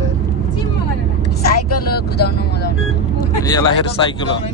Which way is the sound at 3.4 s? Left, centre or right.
Centre.